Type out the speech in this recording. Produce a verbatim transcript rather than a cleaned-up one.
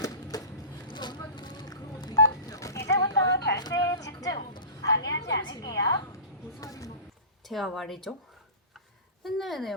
이제부터 결제에 집중! 방해하지 않을게요. 제가 말이죠. 맨날 맨날.